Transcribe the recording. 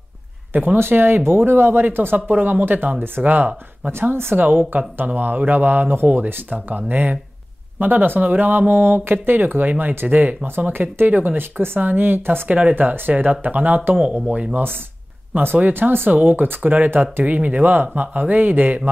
で、この試合、ボールは割と札幌が持てたんですが、チャンスが多かったのは浦和の方でしたかね。ただその浦和も決定力がいまいちで、その決定力の低さに助けられた試合だったかなとも思います。そういうチャンスを多く作られたっていう意味では、アウェイで